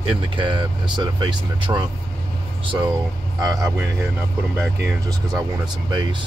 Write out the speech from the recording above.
in the cab instead of facing the trunk. So I went ahead and I put them back in just because I wanted some bass.